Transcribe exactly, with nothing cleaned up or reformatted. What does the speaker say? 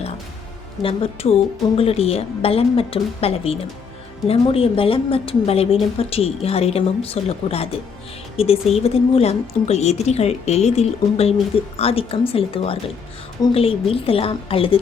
Number two, உங்களுடைய பலம் மற்றும் பலவீனம். நம்முடைய பலம் மற்றும் பலவீனம் பற்றி யாரிடமும் சொல்லக்கூடாது. இதை செய்வதன் மூலம் உங்கள் எதிரிகள் எளிதில் உங்கள் மீது ஆதிக்கம் செலுத்துவார்கள். உங்களை வீழ்த்தலாம் அல்லது.